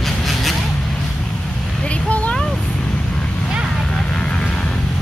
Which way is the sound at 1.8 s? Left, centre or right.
Left.